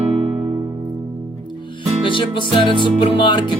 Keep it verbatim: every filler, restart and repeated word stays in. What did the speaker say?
Наче посеред супермаркету.